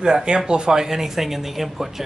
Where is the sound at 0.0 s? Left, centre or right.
Centre.